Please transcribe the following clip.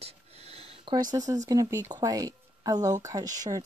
Of course, this is going to be quite a low cut shirt.